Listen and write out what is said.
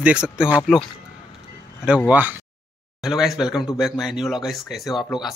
देख सकते हो आप लोग, अरे वाह। Hello guys, welcome to back my new vlog guys. कैसे हो आप लोग?